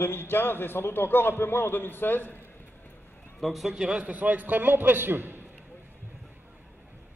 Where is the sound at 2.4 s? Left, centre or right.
Left.